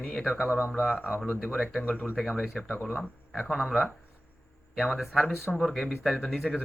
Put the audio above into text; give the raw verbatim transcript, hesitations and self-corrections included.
এটার কালার আমরা হলুদ দিব। রেক্টেঙ্গল টুল থেকে আমরা এই শেপটা করলাম। এখন আমরা এই আমাদের সার্ভিস সম্পর্কে বিস্তারিত নিচে কিছু।